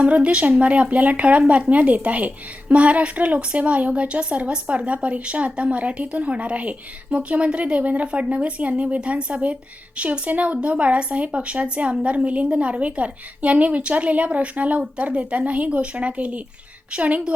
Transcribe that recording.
समृद्धी शनमारे आपल्याला ठळक बातम्या देत आहे. महाराष्ट्र लोकसेवा आयोगाच्या सर्व स्पर्धा परीक्षा आता मराठीतून होणार आहे. मुख्यमंत्री देवेंद्र फडणवीस यांनी विधानसभेत शिवसेना उद्धव बाळासाहेब पक्षाचे आमदार मिलिंद नार्वेकर यांनी विचारलेल्या प्रश्नाला उत्तर देताना ही घोषणा केली. क्षणिक.